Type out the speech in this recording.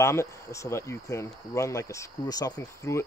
Grommet so that you can run like a screw or something through it.